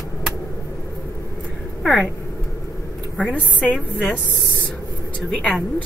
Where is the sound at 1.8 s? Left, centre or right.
Centre.